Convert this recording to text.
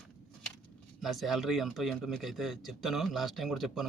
నా శాలరీ ఎంతో ఏంటో మీకు అయితే చెప్తాను. లాస్ట్ టైం కూడా చెప్పాను.